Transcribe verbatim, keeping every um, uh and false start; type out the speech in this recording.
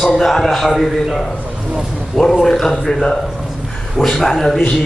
صل على حبيبنا ونور قلبنا واجمعنا به.